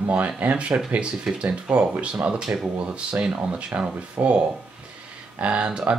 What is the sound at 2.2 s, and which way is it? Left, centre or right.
Speech, right.